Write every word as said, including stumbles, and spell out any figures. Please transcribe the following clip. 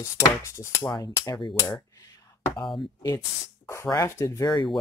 Sparks just flying everywhere. Um, it's crafted very well.